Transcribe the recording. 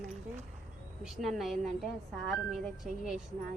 అంటే విష్ణు అన్న ఏంటంటే సారు మీద చెయ్యి వేసిన.